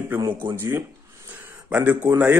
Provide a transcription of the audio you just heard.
Mokonzi. Bandeko na ye.